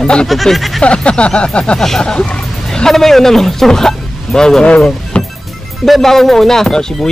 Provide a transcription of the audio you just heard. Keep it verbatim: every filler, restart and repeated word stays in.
Dito pa eh. Ano ba yung una mo? Suka? Bawang. Hindi, bawang mo una. Tapos sibuyas.